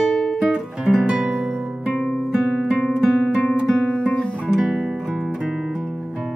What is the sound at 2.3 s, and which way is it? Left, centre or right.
Guitar, centre.